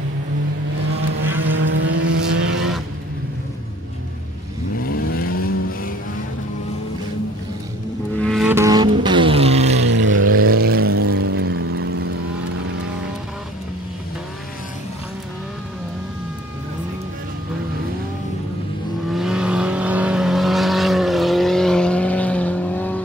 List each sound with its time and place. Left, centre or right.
1.6 s vehicle: right
2.5 s vehicle: centre
4.8 s vehicle: left
8.2 s vehicle: centre
9.8 s vehicle: right
19.1 s vehicle: centre